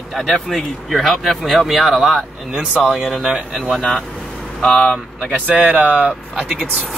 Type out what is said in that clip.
Your help definitely helped me out a lot in installing it and whatnot. Like I said, I think it's